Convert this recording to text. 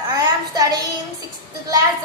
I am studying 6th class.